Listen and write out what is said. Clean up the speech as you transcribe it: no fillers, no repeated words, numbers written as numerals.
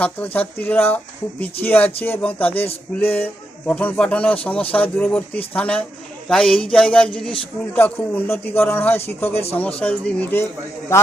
ছাত্রছাত্রীরা খুব পিছিয়ে আছে এবং তাদের স্কুলে পঠন পাঠনের সমস্যা দূরবর্তী স্থানে। তাই এই জায়গায় যদি স্কুলটা খুব উন্নতিকরণ হয়, শিক্ষকের সমস্যা যদি মিটে।